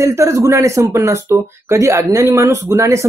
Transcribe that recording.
तरच गुणाने संपन्न असतो. कधी अज्ञानी माणूस गुणाने.